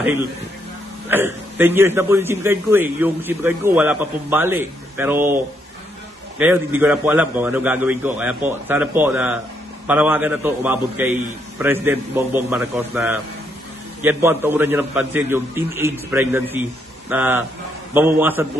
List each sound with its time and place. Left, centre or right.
1.0 s a man's voice: centre